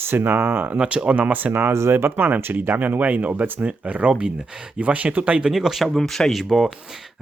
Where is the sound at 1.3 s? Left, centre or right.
Right.